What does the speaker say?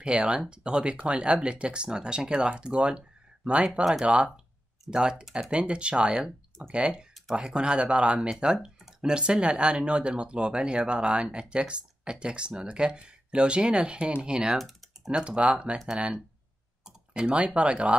parent، هو بيكون الاب لل text node، عشان كذا راح تقول my paragraph dot append child، okay، راح يكون هذا عبارة عن method، ونرسل لها الآن ال node المطلوبة اللي هي عبارة عن ال text node، okay. لو جينا الحين هنا نطبع مثلا ال my paragraph.